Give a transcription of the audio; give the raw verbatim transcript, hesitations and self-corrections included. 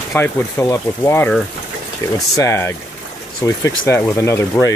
Pipe would fill up with water, it would sag. So we fixed that with another brace.